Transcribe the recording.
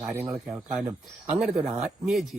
കാര്യങ്ങൾ കേൾക്കാനും അങ്ങനത്തെ ഒരു ആത്മീയ